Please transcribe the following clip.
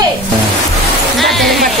Dereng.